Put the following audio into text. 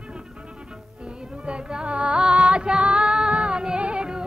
తీరుగదాశ నేడు.